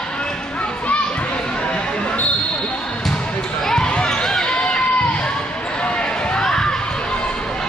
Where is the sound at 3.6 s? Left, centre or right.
Centre.